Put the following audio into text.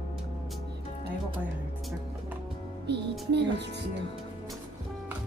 Айгуу гоё харагддаг. Би идмээр болчихсон.